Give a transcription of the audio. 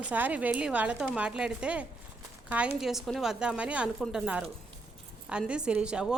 ఓసారి వెళ్ళి వాళ్ళతో మాట్లాడితే ఖాయం చేసుకుని వద్దామని అనుకుంటున్నారు అంది శిరీష.